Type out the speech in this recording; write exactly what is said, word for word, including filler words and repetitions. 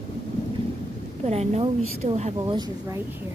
But I know we still have a lizard right here.